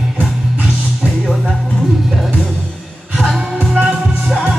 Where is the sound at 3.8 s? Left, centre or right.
Centre.